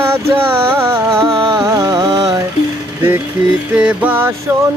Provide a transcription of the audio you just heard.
যায়, দেখিতে বাসন।